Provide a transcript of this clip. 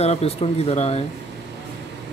तरह पिस्टन की तरह है।